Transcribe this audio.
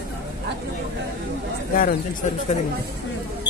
गाह्रो हुन्छ नि, सर्भिस कति हुन्छ?